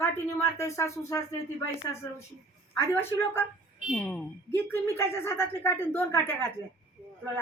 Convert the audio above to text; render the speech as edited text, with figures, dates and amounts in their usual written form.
काठीने मारते सासू सासरे, ती बाई सासरवशी, आदिवासी लोक. घेतली मी त्याच्याच हातातली काठी, दोन काठ्या घातल्या. तुला.